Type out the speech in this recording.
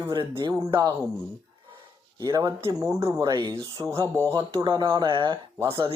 விருத்தி உண்டாகும். 23 முறை சுகபோகத்துடனான வசதி.